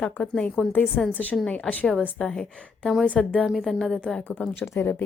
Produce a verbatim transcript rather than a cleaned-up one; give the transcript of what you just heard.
ताकद नाही, कोणतंही सेन्सेशन नाही, अशी अवस्था आहे. त्यामुळे सध्या आम्ही त्यांना देतो ॲक्युपंक्चर थेरपी.